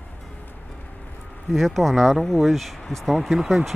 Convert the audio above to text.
E retornaram hoje. Estão aqui no cantinho.